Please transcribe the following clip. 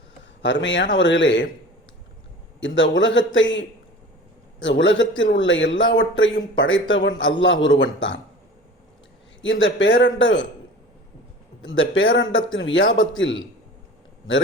அருமையானவர்களே, இந்த உலகத்தில் உள்ள எல்லாவற்றையும் படைத்தவன் அல்லாஹ் ஒருவன் தான். இந்த பேரண்டத்தின் வியாபத்தில்.